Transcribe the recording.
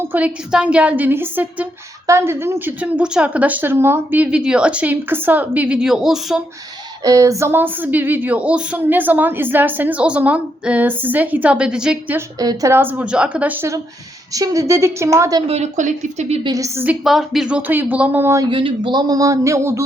Kolektiften geldiğini hissettim. Ben de dedim ki tüm burç arkadaşlarıma bir video açayım. Kısa bir video olsun. Zamansız bir video olsun. Ne zaman izlerseniz o zaman size hitap edecektir terazi burcu arkadaşlarım. Şimdi dedik ki madem böyle kolektifte bir belirsizlik var, bir rotayı bulamama, yönü bulamama, ne olduğu